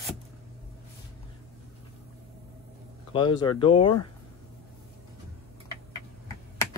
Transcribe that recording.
Close our door.